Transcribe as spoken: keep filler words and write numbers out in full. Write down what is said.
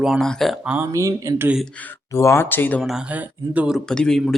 ஆமீன் என்று துஆ செய்தவனாக இந்த ஒரு பதிவை முடி.